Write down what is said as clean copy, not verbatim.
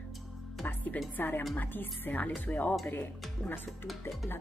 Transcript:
Basti pensare a Matisse, alle sue opere, una su tutte, la